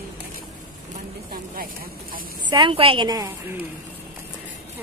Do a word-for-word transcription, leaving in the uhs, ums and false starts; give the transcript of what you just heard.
Sam kwai gana.